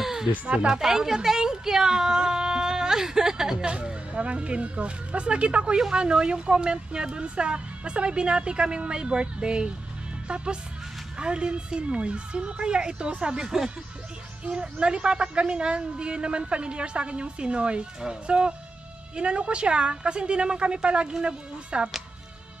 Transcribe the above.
Best na. Bata pa. Thank you, thank you. Ayan, pamangkin ko. Tapos nakita ko yung ano, yung comment niya dun sa, basta may binati kaming may birthday. Tapos, Arlene Sinoy, sino kaya ito? Sabi ko, nalipatak kami na, hindi naman familiar sa akin yung Sinoy. So, inano ko siya, kasi hindi naman kami palaging nag-uusap.